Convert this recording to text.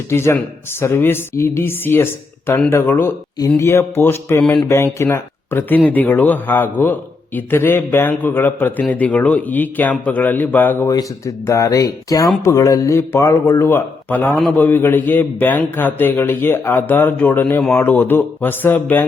Citizen service ಇಡಿಸಿಎಸ್ ತಂಡಗಳು, India post payment ಬ್ಯಾಂಕಿನ ಪ್ರತಿನಿಧಿಗಳು ಹಾಗೂ ಇತರೆ ಬ್ಯಾಂಕುಗಳ ಪ್ರತಿನಿಧಿಗಳು ಈ ಕ್ಯಾಂಪ್ಗಳಲ್ಲಿ ಭಾಗವಹಿಸುತ್ತಿದ್ದಾರೆ. ಕ್ಯಾಂಪ್ಗಳಲ್ಲಿ ಪಾಲ್ಗೊಳ್ಳುವ ಫಲಾನುಭವಿಗಳಿಗೆ ಬ್ಯಾಂಕ್ ಖಾತೆಗಳಿಗೆ ಆಧಾರ್ ಜೋಡಣೆ ಮಾಡುವುದು, ಹೊಸ ಬ್ಯಾಂಕ್.